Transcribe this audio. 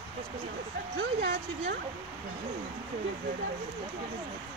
Parce que c'est un peu... Joya, tu viens?